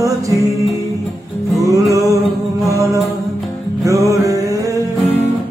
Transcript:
ফুলমালা ডোরে।